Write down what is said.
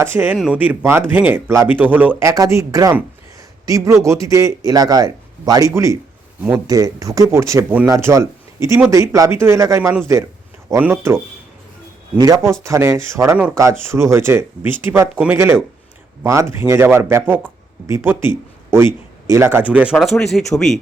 কাছে নদীর বাঁধ ভেঙে প্লাবিত হলো একাধিক গ্রাম। তীব্র গতিতে এলাকার বাড়িগুলির মধ্যে ঢুকে পড়ছে বন্যার জল। ইতিমধ্যেই প্লাবিত এলাকায় মানুষদের অন্যত্র নিরাপদ স্থানে সরানোর কাজ শুরু হয়েছে। বৃষ্টিপাত কমে গেলেও বাঁধ ভেঙে যাওয়ার ব্যাপক বিপত্তি ওই এলাকা জুড়ে। সরাসরি সেই ছবি।